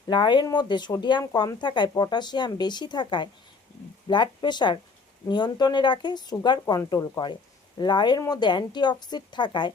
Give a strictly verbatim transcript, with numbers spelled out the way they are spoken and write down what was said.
লাউয়ের মধ্যে সোডিয়াম কম থাকায়, পটাশিয়াম বেশি থাকায় ব্লাড প্রেশার নিয়ন্ত্রণে রাখে, সুগার কন্ট্রোল করে। লাউয়ের মধ্যে অ্যান্টিঅক্সিডেন্ট থাকায়।